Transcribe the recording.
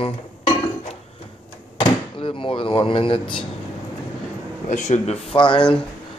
A little more than 1 minute. That should be fine.